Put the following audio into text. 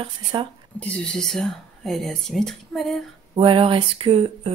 C'est ça? Qu'est-ce que c'est ça? Elle est asymétrique, ma lèvre. Ou alors est-ce que